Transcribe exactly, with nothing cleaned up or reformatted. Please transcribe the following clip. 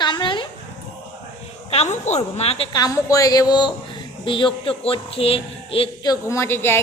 কামড়ালে কামু করবো, মাকে কামু করে দেবো। বিরক্ত করছে, একটু ঘুমাতে যায়।